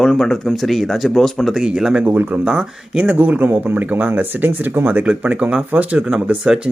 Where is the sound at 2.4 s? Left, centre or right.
Centre; by 4.7 s right.